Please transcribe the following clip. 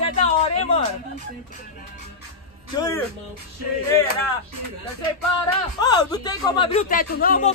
É da hora, hein, mano? Cheira, sem parar. Ô, não tem como abrir o teto não,